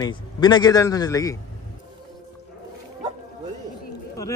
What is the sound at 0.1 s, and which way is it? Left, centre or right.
A man's voice, centre.